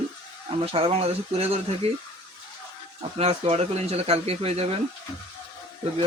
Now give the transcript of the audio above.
আমরা সারা বাংলাদেশে কুরিয়ার করে থাকি। আপনারা আজকে অর্ডার করলে ইনশাল্লাহ কালকেই পেয়ে যাবেন। তো।